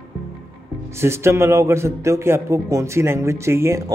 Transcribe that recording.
System allow कर सकते हो कि आपको कौन सी लैंग्वेज चाहिए।